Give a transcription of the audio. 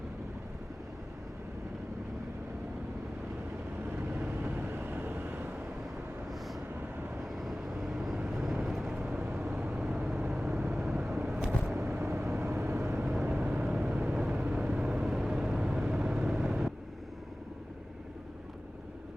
(no speech)